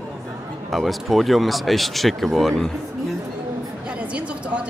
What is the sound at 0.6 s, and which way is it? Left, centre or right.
A man's voice, centre.